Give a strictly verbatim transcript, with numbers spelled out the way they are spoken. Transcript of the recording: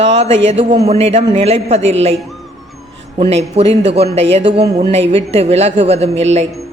எதுவும் உன்னிடம் நிலைப்பதில்லை. உன்னை புரிந்து கொண்ட எதுவும் உன்னை விட்டு விலகுவதும் இல்லை.